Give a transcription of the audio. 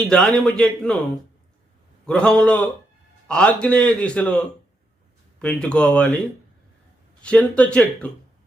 ఈ దానిమ్మ చెట్టును గృహంలో ఆగ్నేయ దిశలో పెంచుకోవాలి. చింత చెట్టు.